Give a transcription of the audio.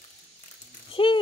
ছি।